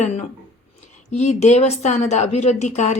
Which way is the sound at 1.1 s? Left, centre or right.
Left.